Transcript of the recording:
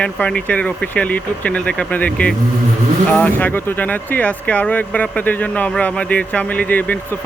ফার্নিচারের official YouTube channel থেকে আপনাদেরকে স্বাগত জানাচ্ছি। আজকে আরও একবার আপনাদের জন্য আমরা আমাদের চামেলি যে ইভেন্ট সোফা।